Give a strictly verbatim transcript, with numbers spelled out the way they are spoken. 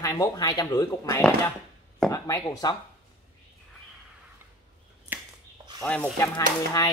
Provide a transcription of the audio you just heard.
Hai mốt hai trăm rưỡi cục này nha. Đó, máy còn sống. Con này một trăm hai mươi hai.